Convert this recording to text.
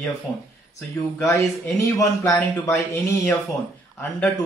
Earphone. So you guys, anyone planning to buy any earphone under